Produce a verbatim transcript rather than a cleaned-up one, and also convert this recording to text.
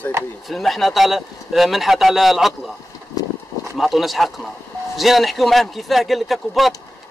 في المحنة تاع منحه تاع العطلة ما عطوناش حقنا. جينا نحكيو معاهم كيفاه، قال لك اكو باط.